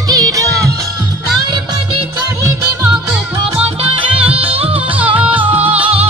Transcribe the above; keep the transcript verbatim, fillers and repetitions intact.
ମାରପଦି ଚଢ଼ି ଦେମା ଗୁଫା ମନ୍ଦାର।